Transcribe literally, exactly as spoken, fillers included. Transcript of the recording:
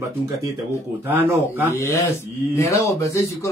Matungatĩte gũkũ ũtanoka. Yes. Ii. Neragwo mbeca ici.